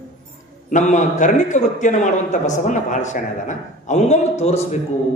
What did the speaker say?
ನಮ್ಮ ಕರ್ಣಿಕ ವೃತ್ತಿಯನ್ನು ಮಾಡುವಂಥ ಬಸವಣ್ಣ ಭಾಳ ಶಾಣೆ ಅದಾನ, ಅವಂಗೊಮ್ಮೆ ತೋರಿಸ್ಬೇಕು.